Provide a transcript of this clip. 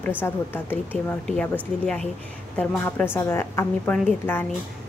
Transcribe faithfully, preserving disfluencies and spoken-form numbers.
प्रसाद होता. तर इथे मग टिया बसलेली आहे. तर महाप्रसाद आम्ही पण घेतला आणि.